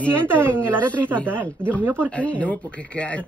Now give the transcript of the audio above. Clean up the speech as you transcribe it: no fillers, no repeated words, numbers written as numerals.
Sientes en el área triestatal. Dios mío, ¿por qué? No, porque es que.